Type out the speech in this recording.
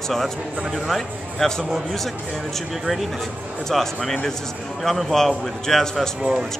So that's what we're going to do tonight. Have some more music, and it should be a great evening. It's awesome. I mean, this is, you know, I'm involved with the Jazz Festival. It's